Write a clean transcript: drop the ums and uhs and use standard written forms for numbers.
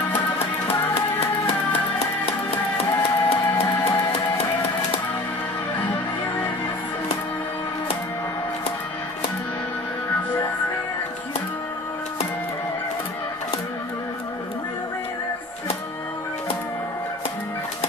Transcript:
I'll be with you soon. Just me and you. We'll be there soon.